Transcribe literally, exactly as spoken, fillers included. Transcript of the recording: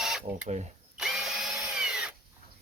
Okay.